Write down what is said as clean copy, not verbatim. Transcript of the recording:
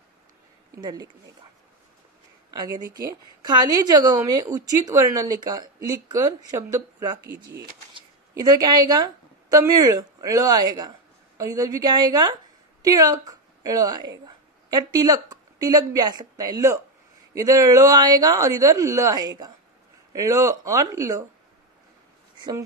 इधर लिखने का। आगे देखिए, खाली जगहों में उचित वर्ण लिखकर शब्द पूरा कीजिए। इधर क्या आएगा? तमिल, ळ आएगा। और इधर भी क्या आएगा? टिळक, ळ आएगा, या तिलक, तिलक भी आ सकता है, ल। इधर ळ आएगा और इधर ल आएगा, ळ और ल।